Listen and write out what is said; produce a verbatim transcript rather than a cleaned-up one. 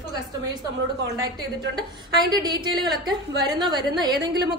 Customers നമ്മളോട് contact ചെയ്തിട്ടുണ്ട്. അതിന്റെ ഡീറ്റെയിലുകളൊക്കെ വരുന്ന വരുന്ന ഏതെങ്കിലും.